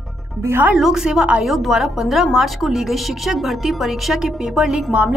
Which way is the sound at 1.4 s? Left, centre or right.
Centre.